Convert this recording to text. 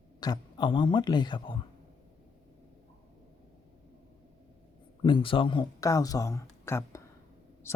ครับ เอามาหมดเลยครับผม 12692 ครับ